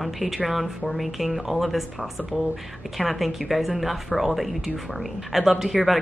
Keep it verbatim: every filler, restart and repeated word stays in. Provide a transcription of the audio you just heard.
On Patreon for making all of this possible. I cannot thank you guys enough for all that you do for me. I'd love to hear about